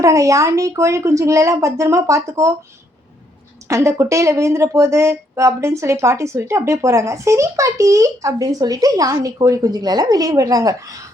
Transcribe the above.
யானி கோழி குஞ்சுங்களெல்லாம் பத்திரமா பார்த்துக்கோ, அந்த குட்டையில் விழுந்துற போது அப்படின்னு சொல்லி பாட்டி சொல்லிட்டு அப்படியே போகிறாங்க. சரி பாட்டி அப்படின்னு சொல்லிட்டு யானி கோழி குஞ்சுங்களெல்லாம் வெளியே விடுறாங்க.